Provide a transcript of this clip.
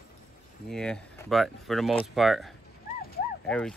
Yeah, but for the most part, everything.